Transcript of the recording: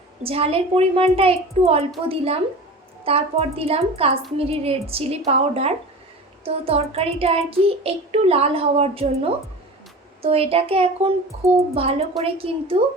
ঝালের পরিমাণটা একটু অল্প দিলাম। তারপর দিলাম কাশ্মীরি red chilli powder. তো তরকারিটা আর কি একটু লাল হওয়ার জন্য। তো এটাকে এখন খুব ভালো করে কিন্তু